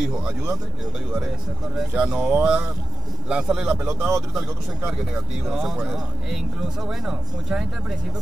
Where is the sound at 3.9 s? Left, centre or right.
Centre.